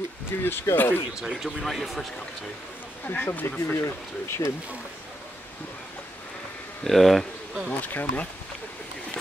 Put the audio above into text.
Give you a scarf. Drink your tea. Do you want me to make you a fresh cup of tea? See somebody give you a shim. Yeah. Nice camera.